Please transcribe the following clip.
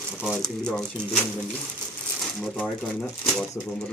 അപ്പോൾ ആർക്കെങ്കിലും ആവശ്യമുണ്ടെന്നുണ്ടെങ്കിൽ നമ്മൾ താഴെ കാണുന്ന വാട്സപ്പ് നമ്പറിൽ.